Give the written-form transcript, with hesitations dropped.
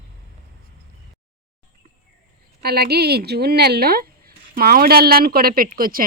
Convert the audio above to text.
అలాగే ఈ జూన్ నెలలో మామిడల్లాన్ని కూడా పెట్టుకోవచ్చు.